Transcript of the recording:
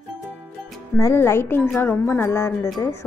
மேலே லைட்டிங்ஸ்லாம் ரொம்ப நல்லா இருந்தது. ஸோ.